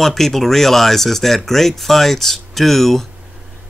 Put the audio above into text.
Want people to realize is that great fights do